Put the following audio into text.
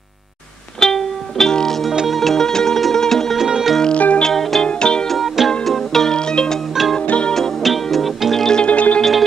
(no speech)